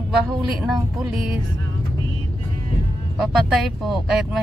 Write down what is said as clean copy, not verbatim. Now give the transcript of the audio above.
Bahuli ng pulis. Papatay po kahit may